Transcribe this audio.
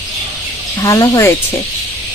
ভালো হয়েছে।